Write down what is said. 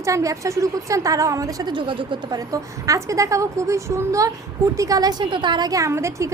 চান, ব্যবসা শুরু করতে চান, তারাও আমাদের সাথে যোগাযোগ করতে পারে। তো আজকে দেখাবো খুবই সুন্দর কুর্তি কালেকশন। তো তার আগে আমাদের ঠিকানা।